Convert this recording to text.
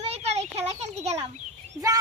এই পারে খেলা খেলতে গেলাম। যা।